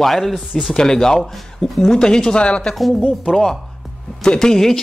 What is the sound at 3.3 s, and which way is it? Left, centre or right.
Speech, centre.